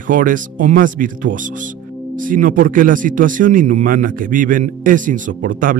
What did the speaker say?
Mejores o más virtuosos, sino porque la situación inhumana que viven es insoportable.